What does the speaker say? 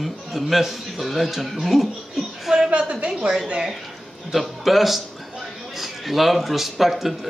The myth, the legend. What about the big word there? The best, loved, respected,